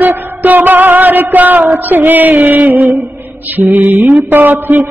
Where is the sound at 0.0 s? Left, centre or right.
Right.